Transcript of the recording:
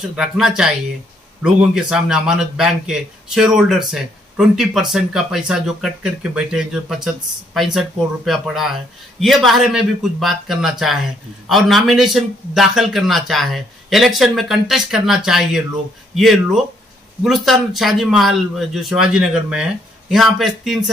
रखना चाहिए लोगों के सामने। अमानत बैंक के शेयर होल्डर्स हैं, 20% का पैसा जो कट करके बैठे हैं, जो 65 करोड़ रुपया पड़ा है, ये बारे में भी कुछ बात करना चाहे और नॉमिनेशन दाखिल करना चाहे, इलेक्शन में कंटेस्ट करना चाहिए लोग। ये लोग गुलिस्तान शादी महल जो शिवाजी नगर में है, यहाँ पे 3 से